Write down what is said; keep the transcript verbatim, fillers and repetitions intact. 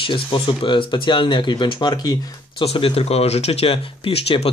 Sposób specjalny, jakieś benchmarki, co sobie tylko życzycie, piszcie.